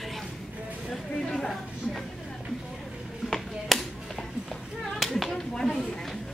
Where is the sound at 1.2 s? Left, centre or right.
Centre.